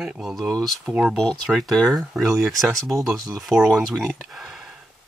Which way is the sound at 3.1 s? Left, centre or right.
Right.